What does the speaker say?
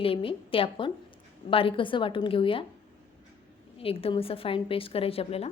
मी ते आपण बारीक असं वाटून घेऊया. एकदम असं फाईन पेस्ट करायची आपल्याला.